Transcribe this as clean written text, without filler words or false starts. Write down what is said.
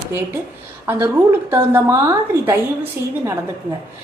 கேட்டு அந்த ரூலுக்கு தகுந்த மாதிரி தயவு செய்து நடந்துக்குங்க.